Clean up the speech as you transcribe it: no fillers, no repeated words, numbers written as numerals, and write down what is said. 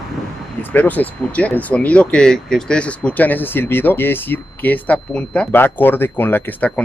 Y espero se escuche. El sonido que ustedes escuchan, ese silbido, quiere decir que esta punta va acorde con la que está